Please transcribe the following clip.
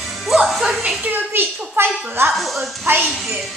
What? So I do a piece of paper? That would have pages.